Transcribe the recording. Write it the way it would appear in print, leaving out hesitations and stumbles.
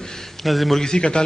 Να δημιουργηθεί κατάλληλη.